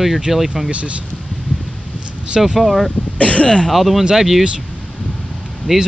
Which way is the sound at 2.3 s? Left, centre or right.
Centre.